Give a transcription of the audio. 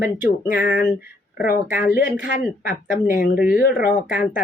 รรจุงาน รอการเลื่อนขั้นปรับตำแหน่งหรือรอการตัด